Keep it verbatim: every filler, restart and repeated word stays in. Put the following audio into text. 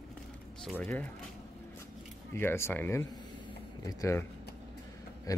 So right here, you guys sign in right there. And